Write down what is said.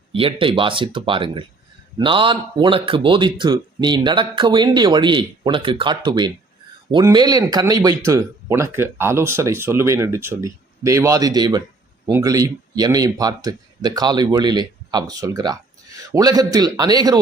8 வாசித்து பாருங்கள். நான் உனக்கு போதித்து நீ நடக்க வேண்டிய வழியை உனக்கு காட்டுவேன், உன்மேல் என் கண்ணை வைத்து உனக்கு ஆலோசனை சொல்லுவேன் என்று சொல்லி தேவாதி தேவன் உங்களையும் என்னையும் பார்த்து இந்த காலை வேளையிலே அவர் சொல்கிறார். உலகத்தில் அநேகர்.